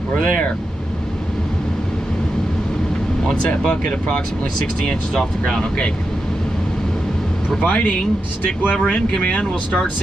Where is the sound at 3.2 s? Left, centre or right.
Left.